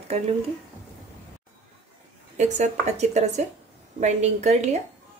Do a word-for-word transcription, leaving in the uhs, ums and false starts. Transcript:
कर लूँगी। एक साथ अच्छी तरह से बाइंडिंग कर लिया।